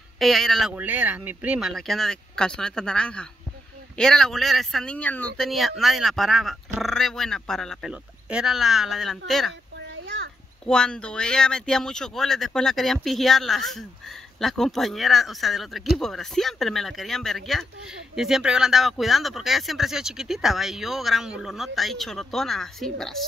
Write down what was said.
Ella era la golera, mi prima, la que anda de calzoneta naranja. Era la golera, esa niña no tenía, nadie la paraba, re buena para la pelota. Era la delantera. Cuando ella metía muchos goles, después la querían pijear las compañeras, o sea, del otro equipo, ¿verdad? Siempre me la querían verguear. Y siempre yo la andaba cuidando, porque ella siempre ha sido chiquitita, ¿va? Y yo, gran mulonota y cholotona, así, brazo.